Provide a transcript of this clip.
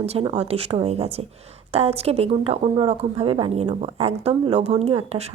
যেন অতিষ্ঠ হয়ে গেছে। তাই আজকে বেগুনটা অন্যরকমভাবে বানিয়ে নেবো, একদম লোভনীয় একটা।